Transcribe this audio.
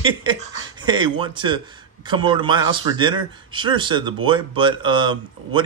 Hey, want to come over to my house for dinner? Sure, said the boy, but what